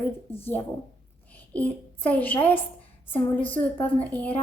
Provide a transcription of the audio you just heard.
Єву. І цей жест символізує певну ієрархію.